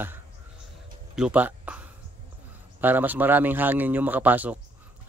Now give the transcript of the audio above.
Lupa para mas maraming hangin yung makapasok.